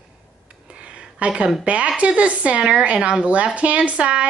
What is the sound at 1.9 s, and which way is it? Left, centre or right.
A woman's voice, right.